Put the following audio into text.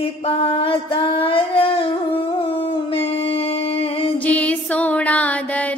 पाता रहूं मैं। जी सोना दर।